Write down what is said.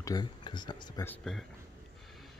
Do, because that's the best bit.